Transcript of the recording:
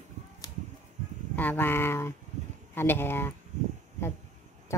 Và để cho.